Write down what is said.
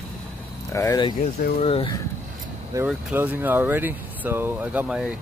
Alright, I guess they were closing already, so I got my